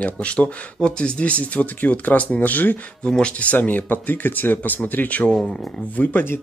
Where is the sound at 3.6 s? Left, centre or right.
Left.